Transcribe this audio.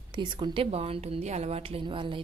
తీసుకుంటే బాగుంటుంది అలవాటు లేని వాళ్ళైతే.